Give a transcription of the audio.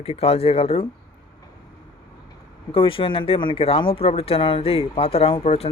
Call చేయగలరు. ఇంకో విషయం ఏంటంటే మనకి రాము ప్రాపర్టీ ఛానల్ అనేది పాత రాము ప్రాపర్టీ.